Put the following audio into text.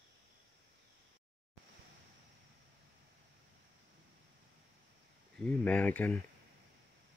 Sie merken.